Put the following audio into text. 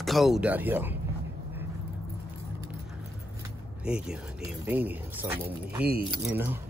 Cold out here. They get a damn beanie or something on my head, you know.